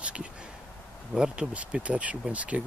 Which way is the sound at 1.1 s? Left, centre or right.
Centre.